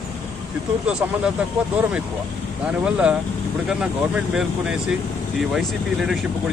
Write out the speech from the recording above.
చిత్తూరుతో సంబంధాలు తక్కువ, దూరం ఎక్కువ. దానివల్ల ఇప్పటికన్నా గవర్నమెంట్ మేల్కొనేసి ఈ వైసీపీ లీడర్షిప్ కూడా.